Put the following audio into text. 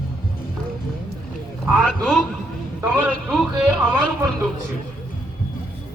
આ દુઃખ, તમારું દુઃખ એ અમારું પણ દુઃખ છે.